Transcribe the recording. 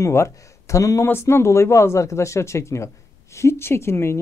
Var. Tanımlamasından dolayı bazı arkadaşlar çekiniyor. Hiç çekinmeyin.